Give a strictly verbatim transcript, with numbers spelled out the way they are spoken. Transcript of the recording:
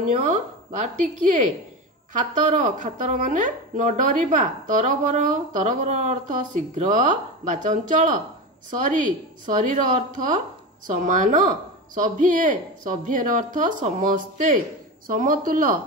ବା ଟିକିଏ। ଖାତର, ଖାତର ମାନେ ନ ଡରିବା। ତରବର, ତରବର ଅର୍ଥ ଶୀଘ୍ର ବା ଚଞ୍ଚଳ। ସରି, ସରିର ଅର୍ଥ ସମାନ। ସଭିଏଁ, ସଭିଏଁର ଅର୍ଥ ସମସ୍ତେ। ସମତୁଲ।